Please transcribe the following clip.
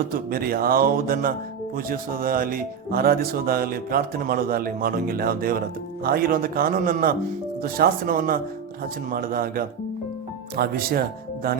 ಬೇರೆ ಯಾವುದನ್ನ ಪೂಜಿಸೋದಾಗಲಿ, ಆರಾಧಿಸೋದಾಗಲಿ, ಪ್ರಾರ್ಥನೆ ಮಾಡೋದಾಗಲಿ ಮಾಡೋಂಗಿಲ್ಲ ಯಾವ ದೇವರದ್ದು. ಹಾಗಿರುವಂಥ ಕಾನೂನನ್ನು ಅಥವಾ ಶಾಸನವನ್ನು ರಾಜನ್ ಮಾಡಿದಾಗ ಆ ವಿಷಯ.